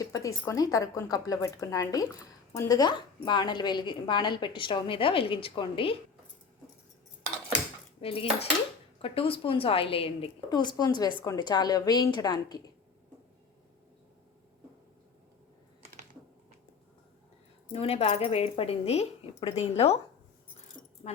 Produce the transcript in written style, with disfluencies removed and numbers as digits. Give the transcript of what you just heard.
చిప్ప తీసుకొని తరుక్కొని కప్పులో పెట్టుకున్నా అండి. ముందుగా బాణలు పెట్టి స్టవ్ మీద వెలిగించుకోండి. వెలిగించి ఒక 2 స్పూన్స్ ఆయిల్ వేయండి. 2 స్పూన్స్ వేసుకోండి చాలు వేయించడానికి. నూనె బాగా వేడిపడింది. ఇప్పుడు దీనిలో